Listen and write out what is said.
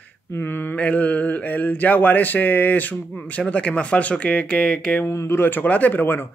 El Jaguar ese se nota que es más falso que un duro de chocolate, pero bueno.